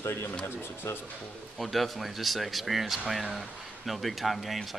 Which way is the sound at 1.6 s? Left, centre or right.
Centre.